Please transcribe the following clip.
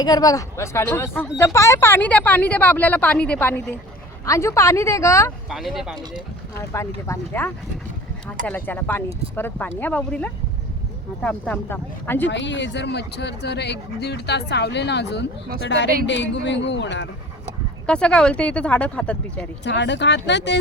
Tiger बघा. बस खाली बस. पाय पाणी दे, पाणी दे बाबल्याला, पाणी दे, पाणी दे. अंजू, पाणी दे ग. पाणी दे, पाणी दे. हा, पाणी दे, पाणी दे. हा हा, चला चला, पाणी, परत पाणी हा बाबुरीला. हा, थांब थांब थांब अंजू. बाई, हे जर मच्छर जर 1-1.5 तास चावले ना अजून, तर डायरेक्ट डेंगू बेंगू होणार. कसं काय बोलते, इथं झाडं खातात बिचारी. झाडं खात नाही ते.